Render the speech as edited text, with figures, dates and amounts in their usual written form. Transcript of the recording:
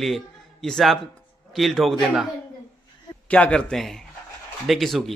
लिए इसे आप कील ठोक देना। क्या करते हैं डेकिसुगी।